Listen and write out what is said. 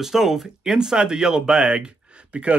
The stove inside the yellow bag because